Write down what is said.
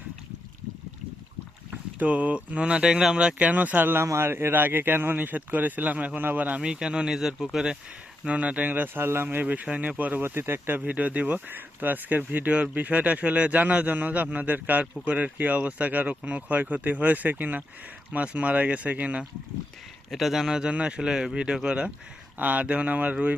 তো নোনা ট্যাংরা আমরা কেন ছাড়লাম আর এর আগে কেন নিষেধ করেছিলাম, এখন আবার আমি কেন নিজের পুকুরে নোনা ট্যাংরা ছাড়লাম, এই বিষয় নিয়ে পরবর্তীতে একটা ভিডিও দিব। তো আজকের ভিডিওর বিষয়টা আসলে জানার জন্য যে আপনাদের কার পুকুরের কী অবস্থা, কারো কোনো ক্ষয়ক্ষতি হয়েছে কিনা, মাছ মারা গেছে কিনা, এটা জানার জন্য আসলে ভিডিও করা। আর দেখুন আমার রুই।